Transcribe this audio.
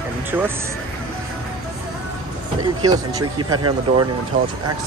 Into us. Got your keyless entry keypad here on the door and your intelligent access.